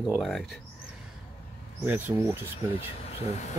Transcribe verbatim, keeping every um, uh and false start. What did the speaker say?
All that out. We had some water spillage, so.